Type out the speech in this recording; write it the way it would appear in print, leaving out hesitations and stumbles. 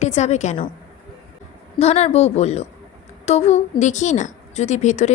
যাবে কেন? ধনার বউ বলল, তবু দেখি না, যদি ভেতরে।